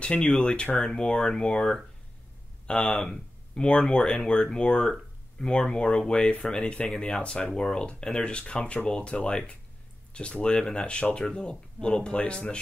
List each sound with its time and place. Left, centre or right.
0.0 s speech: centre